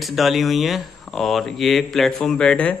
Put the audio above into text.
डाली हुई हैं और ये एक प्लेटफॉर्म बेड है।